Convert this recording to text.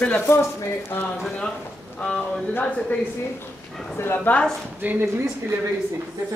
La poste, mais en général, c'était ici. C'est la base d'une église qu'il y avait ici, qui était faite.